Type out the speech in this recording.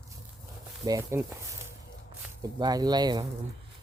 แบกกัน สบายเลยนะครับผม